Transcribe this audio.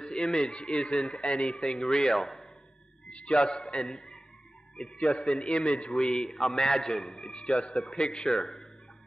Image isn't anything real. It's just an image we imagine. It's just a picture.